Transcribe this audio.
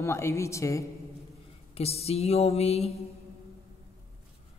આવી છે કે સીઓવી.